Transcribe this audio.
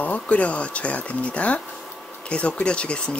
끓여줘야 됩니다. 계속 끓여주겠습니다.